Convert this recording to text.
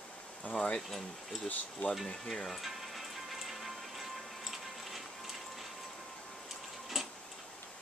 Alright, then it just led me here.